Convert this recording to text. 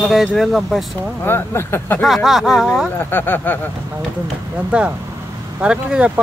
4-5 వేలు సంపాదిస్తావా? నవ్వుతుంది. ఎంత కరెక్ట్గా చెప్పాలి.